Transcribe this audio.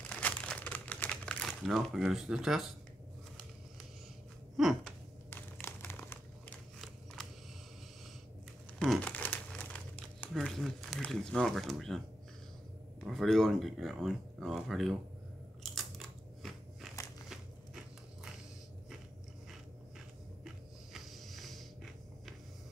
No, we're gonna sniff test. It's interesting smell for some reason. Video and get that one. Oh, video.